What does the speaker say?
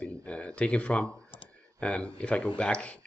Been taken from. If I go back